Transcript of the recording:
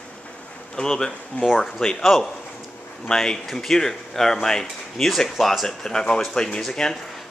A little bit more complete. Oh, my computer, or my music closet that I've always played music in.